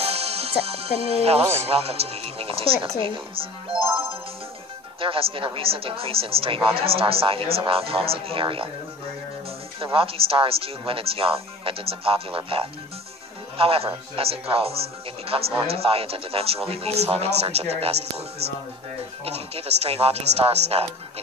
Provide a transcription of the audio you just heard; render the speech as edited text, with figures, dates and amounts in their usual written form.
It's the news. Hello and welcome to the evening edition of Clinton. News. There has been a recent increase in stray Rocky Star sightings around homes in the area. The Rocky Star is cute when it's young, and it's a popular pet. However, as it grows, it becomes more defiant and eventually leaves home in search of the best foods. If you give a stray Rocky Star a snack, it